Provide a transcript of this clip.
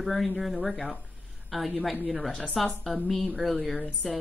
Burning during the workout, you might be in a rush. I saw a meme earlier and said,